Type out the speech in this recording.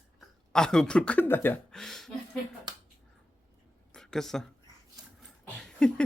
아, 이거 불 끈다, 야. 불 켰어.